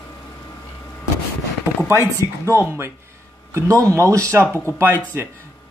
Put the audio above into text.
Покупайте гномы. Гном малыша покупайте.